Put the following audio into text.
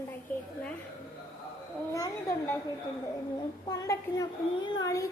ഉണ്ടാക്കിയേക്കുന്നത്. ഞാനിത് ഉണ്ടാക്കിയിട്ടുണ്ട് പണ്ടൊക്കെ. ഞാൻ കുഞ്ഞുനാളിൽ.